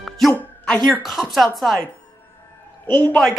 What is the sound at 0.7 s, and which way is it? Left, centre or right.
Speech, centre.